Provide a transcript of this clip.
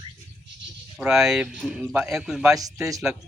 Prai 21, 22, 23 lakh.